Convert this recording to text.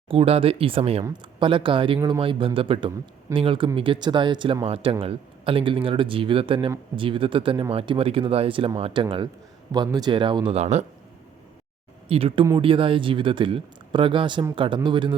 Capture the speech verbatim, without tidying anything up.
കൂടാതെ ഈ സമയം പല കാര്യങ്ങളുമായി ബന്ധപ്പെട്ടും നിങ്ങൾക്ക് മികച്ചതായ ചില മാറ്റങ്ങൾ അല്ലെങ്കിൽ നിങ്ങളുടെ ജീവിതത്തെ ജീവിതത്തെ തന്നെ മാറ്റിമറിക്കുന്നതായ ചില മാറ്റങ്ങൾ വന്നു ചേരാവുന്നതാണ്. ഇരുട്ടുമൂടിയതായ ജീവിതത്തിൽ പ്രകാശം കടന്നു വരുന്നത്.